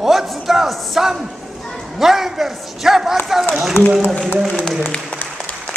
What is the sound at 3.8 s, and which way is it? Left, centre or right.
Speech, left.